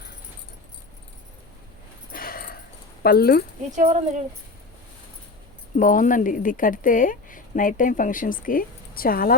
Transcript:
పళ్ళు ఈ చివర ఉంది చూడు. బాగుందండి. ఇది కడితే నైట్ టైం ఫంక్షన్స్కి చాలా.